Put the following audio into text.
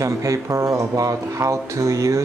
Paper about how to use.